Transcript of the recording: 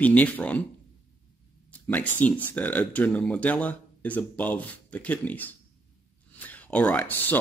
Epinephron makes sense that adrenal medulla is above the kidneys. All right, so